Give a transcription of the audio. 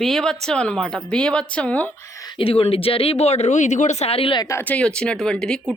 బీభత్సం అనమాట, బీభత్సము. ఇదిగోండి జరీ బోర్డరు, ఇది కూడా శారీలో అటాచ్ అయ్యి వచ్చినటువంటిది.